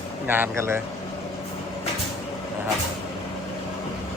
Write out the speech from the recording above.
งานกันเลย นะครับ